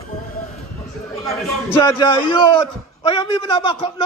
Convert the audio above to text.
Jaja youth. Oh, you mean I back up now?